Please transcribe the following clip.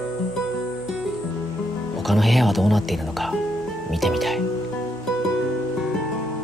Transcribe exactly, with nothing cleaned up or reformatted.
他の部屋はどうなっているのか見てみたい。